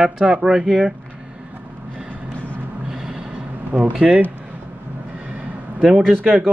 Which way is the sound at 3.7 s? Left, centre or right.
Right.